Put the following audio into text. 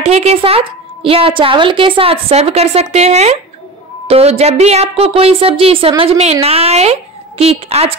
पराठे के साथ या चावल के साथ सर्व कर सकते हैं। तो जब भी आपको कोई सब्जी समझ में ना आए कि आज।